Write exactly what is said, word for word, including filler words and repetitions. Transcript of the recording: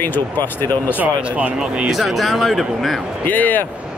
All busted on the phone. Sorry, it's fine. I'm not going to use Is that downloadable now? Yeah, yeah.